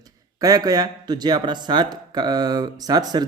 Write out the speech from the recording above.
કયા કયા? તો જે આપણા સાત.